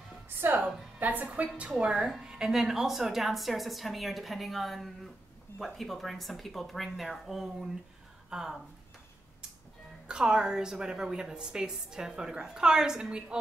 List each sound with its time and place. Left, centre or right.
0.9 s a woman's voice: right
1.2 s a woman's voice: centre
10.0 s a woman's voice: centre